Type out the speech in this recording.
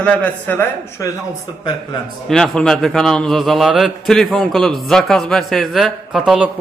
Talab etsalar, shu yerdan olishtirib berib bilamiz. Yine hurmatli kanalimiz a'zolari, telefon qilib zakaz bersangizlar, katalog.